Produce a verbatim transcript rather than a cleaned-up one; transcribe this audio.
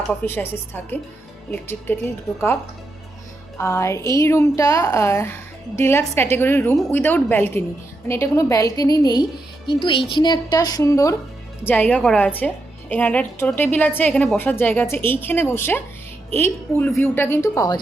Coffee স্যাশেস থাকে, electric Kettle, দুটো cup. আর এই রুমটা ডিলাক্স ক্যাটেগরির room without balcony, মানে এটা কোনো ব্যালকনি নেই, কিন্তু এইখানে একটা সুন্দর জায়গা করা আছে। এখানে একটা ছোটো টেবিল আছে, এখানে বসার জায়গা আছে। এইখানে বসে এই পুল ভিউটা কিন্তু পাওয়া যায়।